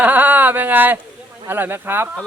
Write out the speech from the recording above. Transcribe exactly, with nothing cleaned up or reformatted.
เป็นไง อร่อยไหมครับ